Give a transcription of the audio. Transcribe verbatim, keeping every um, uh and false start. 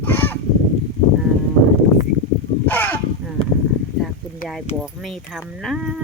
อ่า อ่าถ้าคุณยายบอกไม่ทำนะ